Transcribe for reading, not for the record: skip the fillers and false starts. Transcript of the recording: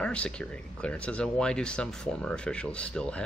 Are security clearances, and why do some former officials still have